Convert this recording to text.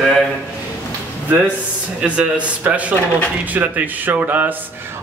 Then this is a special little feature that they showed us.